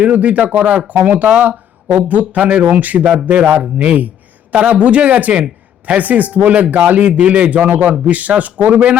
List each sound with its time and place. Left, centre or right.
0.0 s speech: right
3.0 s speech: centre
3.2 s speech: right
3.5 s speech: right
4.5 s speech: right